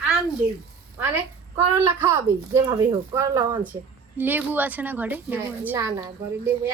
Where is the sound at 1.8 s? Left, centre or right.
Centre.